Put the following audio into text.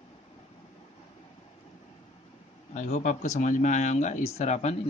I hope आपको समझ में आया होगा। इस तरह अपन।